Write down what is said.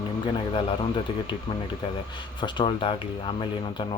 ನಿಮ್ಗೇನಾಗಿದೆ? ಅಲ್ಲಿ ಅರುಂಧತಿಗೆ ಟ್ರೀಟ್ಮೆಂಟ್ ನಡೀತಾ ಇದೆ. ಫಸ್ಟ್ ಅವಳ್ದಾಗಲಿ, ಆಮೇಲೆ ಏನಂತ.